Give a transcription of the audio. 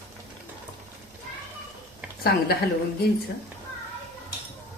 चांगलं हलवून घ्यायचं.